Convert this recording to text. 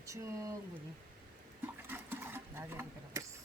충분히 낙엽이 들어갔어.